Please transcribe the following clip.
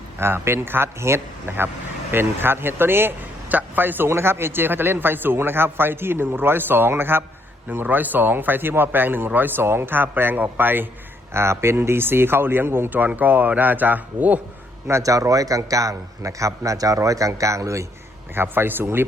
เป็น class H นะครับ เป็น class H ตัวนี้จะไฟสูงนะครับ AJ เขาจะเล่นไฟสูงนะครับ ไฟที่ 102 นะครับ 102 ไฟที่หม้อแปลง 102 ถ้าแปลงออกไปเป็น DC เข้าเลี้ยงวงจรก็น่าจะโอ้น่าจะร้อยกลางๆนะครับ น่าจะร้อยกลางๆเลยนะครับ ไฟสูงลิบ